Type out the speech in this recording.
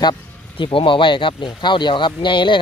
ครับ ที่ผมเอาไว้ครับ นี่คราวเดียวครับ ใหญ่เลย